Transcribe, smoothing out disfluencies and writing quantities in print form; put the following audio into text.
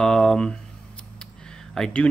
I do